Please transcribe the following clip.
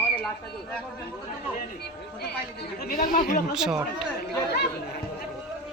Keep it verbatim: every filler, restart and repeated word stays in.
Good shot.